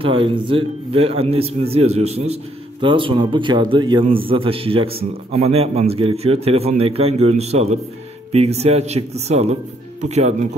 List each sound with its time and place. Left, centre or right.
0.0 s a man's voice: right